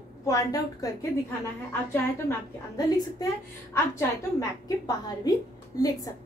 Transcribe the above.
Point out करके दिखाना है। आप चाहे तो मैप के अंदर लिख सकते हैं, आप चाहे तो मैप के बाहर भी लिख सकते हैं।